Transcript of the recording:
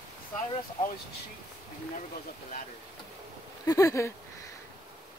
Cyrus always cheats and he never goes up the ladder.